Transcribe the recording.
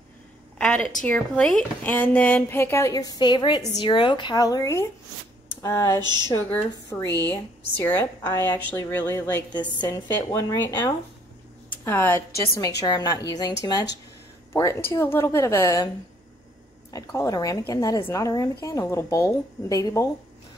Add it to your plate and then pick out your favorite zero-calorie, sugar-free syrup. I actually really like this SynFit one right now. Just to make sure I'm not using too much. Pour it into a little bit of a, I'd call it a ramekin. That is not a ramekin, a little bowl, baby bowl.